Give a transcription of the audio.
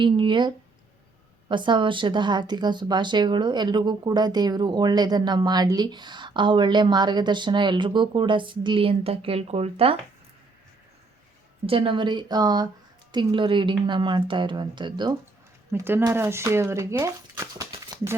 New year. ಹೊಸ ವರ್ಷದ ಹಾರ್ದಿಕ ಶುಭಾಶಯಗಳು. ಎಲ್ರಿಗೂ ಕೂಡ ದೇವರು ಒಳ್ಳೆಯದನ್ನು ಮಾಡಲಿ, ಆ ಒಳ್ಳೆಯ ಮಾರ್ಗದರ್ಶನ ಎಲ್ರಿಗೂ ಕೂಡ ಸಿಗಲಿ ಅಂತ ಕೇಳ್ಕೊಳ್ತಾ ಜನವರಿ ತಿಂಗಳು ರೀಡಿಂಗ್ನ ಮಾಡ್ತಾ ಇರುವಂಥದ್ದು ಮಿಥುನ ರಾಶಿಯವರಿಗೆ.